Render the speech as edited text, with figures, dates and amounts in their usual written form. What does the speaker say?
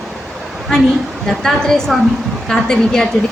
అని దత్తాత్రేయ స్వామి కార్తవీర్యార్జునికి.